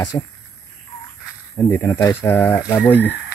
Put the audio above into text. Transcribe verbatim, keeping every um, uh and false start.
Aso. Yan, dito na tayo sa baboy.